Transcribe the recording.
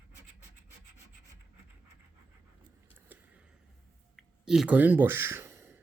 İlk oyun boş.